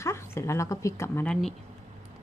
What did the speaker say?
คะเสร็จแล้วเราก็พลิกกลับมาด้านนี้